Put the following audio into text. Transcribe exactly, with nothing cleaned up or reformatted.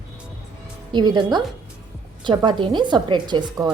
ఈ విధంగా చపాతీని సపరేట్ చేసుకోవాలి.